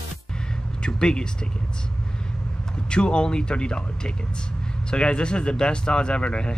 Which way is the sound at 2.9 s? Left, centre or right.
Centre.